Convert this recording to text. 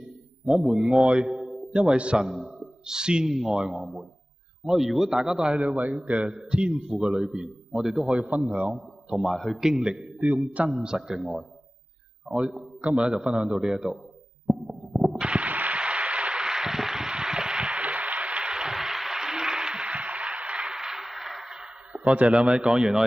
我們愛，因為神先愛我們。我如果大家都喺呢位嘅天父嘅裏邊，我哋都可以分享同埋去經歷呢種真實嘅愛。我今日咧就分享到呢一度。多謝兩位講員，我。